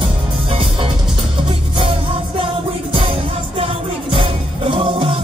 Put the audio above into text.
We can tear the house down, we can tear the house down, we can tear the whole house.